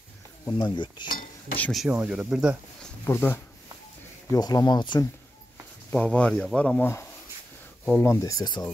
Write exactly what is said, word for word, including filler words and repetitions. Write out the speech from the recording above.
Bundan götürdük. İçmişik ona görə. Bir də burada yoxlamaq üçün Bavariya var, amma Hollanda istehsalıdır.